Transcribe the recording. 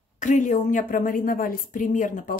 Крылья у меня промариновались примерно